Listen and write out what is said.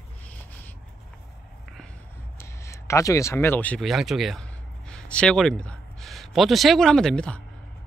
가쪽엔 3m 50이고 양쪽에요. 쇄골입니다. 보통 쇄골 하면 됩니다.